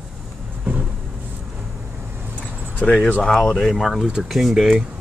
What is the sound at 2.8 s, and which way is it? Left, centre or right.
Speech, left.